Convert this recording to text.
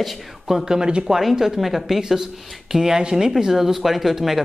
Com a câmera de 48 megapixels, que a gente nem precisa dos 48 megapixels.